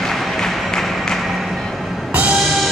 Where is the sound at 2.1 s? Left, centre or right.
Right.